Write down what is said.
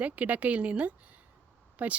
കിടക്കയിൽ നിന്ന്.